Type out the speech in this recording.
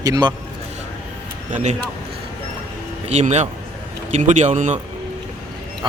กินบ่ อันนี้ อิ่มแล้ว กินผู้เดียวนึงเนาะ